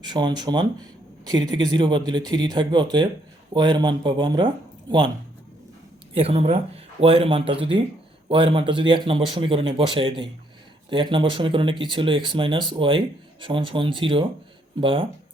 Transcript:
সমান সমান থ্রি থেকে জিরো বাদ দিলে থ্রি থাকবে, অতএব ওয়াইয়ের মান পাবো আমরা ওয়ান। এখন আমরা ওয়াইয়ের মানটা যদি এক নম্বর সমীকরণে বসায় দিই, তো এক নম্বর সমীকরণে কী ছিল? X minus Y সমান সমান জিরো বা।